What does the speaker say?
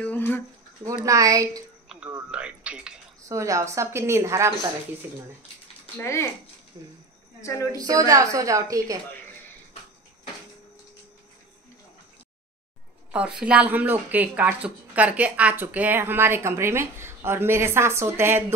Good night. Good night, ठीक है, सो जाओ। सबकी नींद हराम कर रखी इन्होंने। मैंने? चलो ठीक है, सो जाओ, सो जाओ, ठीक है। और फिलहाल हम लोग केक काट करके आ चुके हैं हमारे कमरे में, और मेरे साथ सोते हैं।